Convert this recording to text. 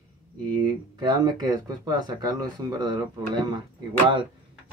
Y créanme que después para sacarlo es un verdadero problema. Igual.